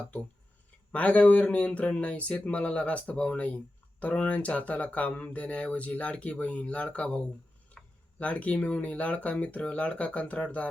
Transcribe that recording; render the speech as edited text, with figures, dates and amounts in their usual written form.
लागतो. महागाईवर नियंत्रण नाही, शेतमालाला रास्त भाव नाही, तरुणांच्या हाताला काम देण्याऐवजी लाडकी बहीण, लाडका भाऊ, लाडकी मेहुणी, लाडका मित्र, लाडका कंत्राटदार.